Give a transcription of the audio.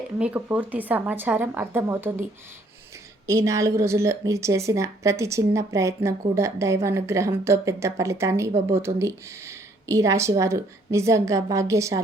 మీకు పూర్తి సమాచారం అర్థమవుతుంది. ఈ 4 రోజుల్లో మీరు చేసిన ప్రతి చిన్న ప్రయత్నం కూడా దైవానుగ్రహంతో పెద్ద ఫలితాన్ని ఇవ్వబోతుంది. ఈ రాశివారు నిజంగా భాగ్యశాలి.